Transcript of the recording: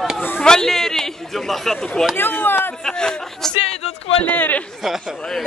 Валерий! Идем на хату к Валерию. Все идут к Валере.